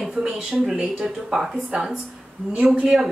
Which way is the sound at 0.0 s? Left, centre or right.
Centre.